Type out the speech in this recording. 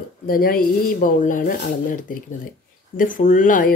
ഇതാ ഞാൻ ഈ ബൗളിലാണ് അളന്നെടുത്തിരിക്കുന്നത്. ഇത് ഫുള്ളായി.